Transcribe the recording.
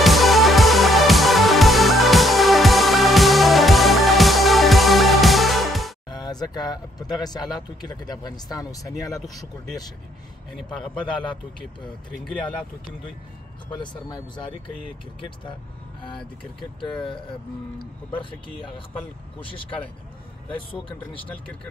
ځکه په دغسې حالاتو کې لکه د افغانستان اوسني حالات خو شکر ډېر ښه دي، یعنې په هغه بد حالاتو کې، په ترینګلي حالاتو کې هم دوی خپله سرمایه ګذاري کوي کرکټ ته، د کرکټ په برخه کې هغه خپل کوشش کړی دی. دا څوک انټرنیشنل کرکټ.